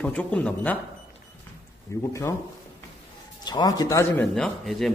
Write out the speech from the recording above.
조금 넘나? 6, 5평? 정확히 따지면요. 이제.